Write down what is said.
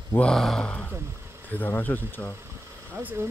와, 대단하셔 진짜.